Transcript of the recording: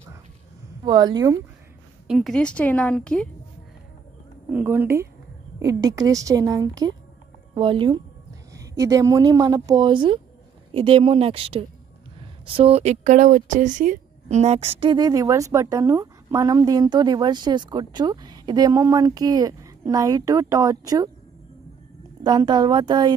Volume increase చేయడానికి, ఇంకోండి ఇది డిక్రీజ్ చేయడానికి వాల్యూమ్. ఇదేమోని మన పాజ్, ఇదేమో నెక్స్ట్. సో ఇక్కడ వచ్చేసి నెక్స్ట్ ఇది రివర్స్ బటన్, మనం దీంతో రివర్స్ చేసుకోవచ్చు. ఇదేమో మనకి నైట్ టార్చ్, దాని తర్వాత.